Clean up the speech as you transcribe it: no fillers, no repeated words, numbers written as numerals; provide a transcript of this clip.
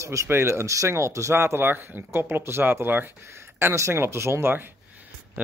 We spelen een single op de zaterdag, een koppel op de zaterdag en een single op de zondag.